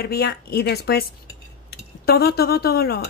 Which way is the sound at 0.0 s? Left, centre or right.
Left.